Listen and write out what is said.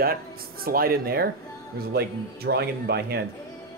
That slide in there? It was like drawing it in by hand.